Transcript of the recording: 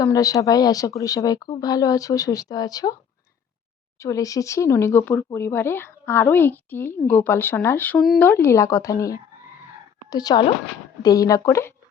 তোমরা সবাই? আশা করি সবাই খুব ভালো আছো, সুস্থ আছো। চলে এসেছি ননীগোপুর পরিবারে আরও একটি গোপাল সোনার সুন্দর লীলা কথা নিয়ে। তো চলো দেরি না করে।